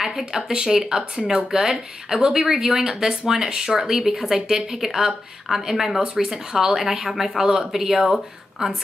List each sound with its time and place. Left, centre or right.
0.0 s speech: centre
1.6 s speech: centre